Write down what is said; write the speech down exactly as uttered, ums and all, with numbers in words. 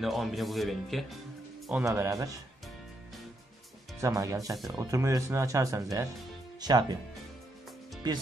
on bini buluyor benimki. Onunla beraber zaman geldi şey yapıyor. Oturma uyarısını açarsanız eğer şey yapıyor. Bir.